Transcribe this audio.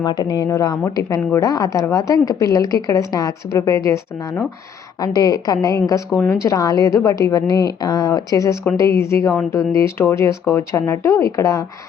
నేను రాము టిఫిన్ కూడా. ఆ తర్వాత ఇంకా పిల్లలకి ఇక్కడ స్నాక్స్ ప్రిపేర్ చేస్తున్నాను. అంటే కన్నయ్య ఇంకా స్కూల్ నుంచి రాలేదు, బట్ ఇవన్నీ చేసేసుకుంటే ఈజీగా ఉంటుంది, స్టోర్ చేసుకోవచ్చు అన్నట్టు ఇక్కడ.